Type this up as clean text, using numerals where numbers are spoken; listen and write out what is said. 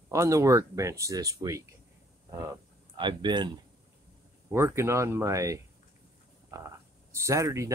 On the workbench this week, I've been working on my Saturday.